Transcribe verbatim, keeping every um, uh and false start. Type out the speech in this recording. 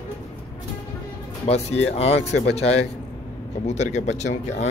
बस ये आँख से बचाए कबूतर के बच्चों की आँख।